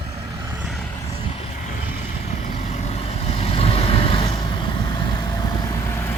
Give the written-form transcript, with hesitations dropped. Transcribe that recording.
(no speech)